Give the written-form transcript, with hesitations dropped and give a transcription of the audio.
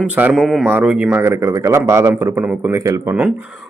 சருமமும் ஆரோக்கியமாக இருக்கிறதுக்கெல்லாம் பாதாம் பருப்பு நமக்கு வந்து ஹெல்ப் பண்ணும்.